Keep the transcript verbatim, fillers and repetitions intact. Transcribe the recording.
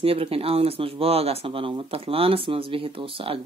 نیٚبرٕ کَنۍ آنٛگنَس منٛز چھُ باغ آسان بَنومُت، تَتھ لانَس منٛز بِہِتھ اوس سُہ اکبر۔